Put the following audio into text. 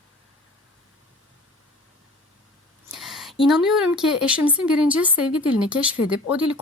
İnanıyorum ki eşimizin birincil sevgi dilini keşfedip o dili